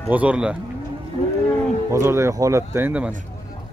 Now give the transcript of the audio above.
Bozorlar. Bozordagi holatda endi mana.